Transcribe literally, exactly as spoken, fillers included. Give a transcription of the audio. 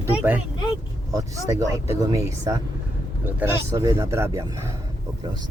Dupę od, z tego, od tego miejsca, że teraz sobie nadrabiam po prostu.